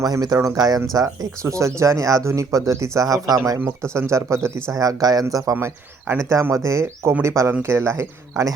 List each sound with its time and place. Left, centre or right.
0.0 s speech: right
0.9 s speech: right
3.9 s speech: right
4.8 s speech: right
6.1 s speech: right